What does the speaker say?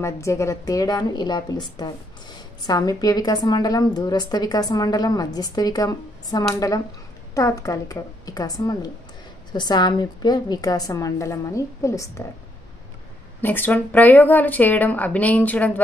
మధ్య గల తేడాను ఇలా పిలుస్తారు. సామీప్య వికాస మండలం, దూరస్థ వికాస మండలం, మధ్యస్థ వికాస మండలం, తాత్కాలిక వికాస మండలం. సో సామీప్య వికాస మండలం అని పిలుస్తారు. నెక్స్ట్ వన్, ప్రయోగాలు చేయడం, అభినయించడం.